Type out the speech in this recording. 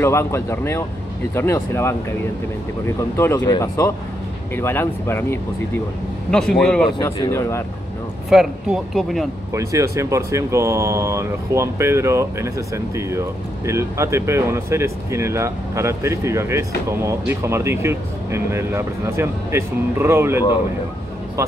Lo banco al torneo, el torneo se la banca evidentemente, porque con todo lo que le pasó, el balance para mí es positivo. No se hundió el barco. No se hundió el barco, no. Fer, tu opinión. Coincido 100% con Juan Pedro en ese sentido. El ATP de Buenos Aires tiene la característica que es, como dijo Martín Hughes en la presentación, es un roble el torneo.